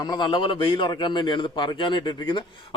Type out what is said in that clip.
നമ്മൾ നല്ലപോലെ വെയിലുറക്കാൻ വേണ്ടിയാണ് ഇത് പറിക്കാനായിട്ട് ഇട്ടിരിക്കുന്നത്.